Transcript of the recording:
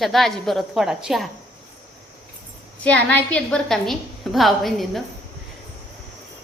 दाजी बरं थोडा चहा. चहा नाही पित बरं का मी भाऊ बहिणीनं.